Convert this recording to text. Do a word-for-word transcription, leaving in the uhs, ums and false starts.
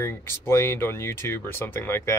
Explained on YouTube or something like that.